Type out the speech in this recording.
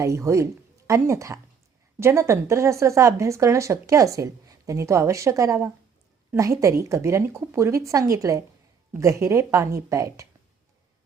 होईल. अन्यथा ज्यांना तंत्रशास्त्राचा अभ्यास करणं शक्य असेल त्यांनी तो अवश्य करावा. नाहीतरी कबीरांनी खूप पूर्वीच सांगितलंय, गहिरे पाणी पैठ.